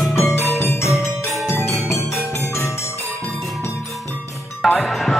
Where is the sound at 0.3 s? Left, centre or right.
Left.